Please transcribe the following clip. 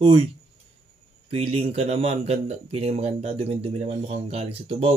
Uy! Feeling ka naman, ganda, feeling maganda, dumi-dumi naman, mukhang galing sa tubaw.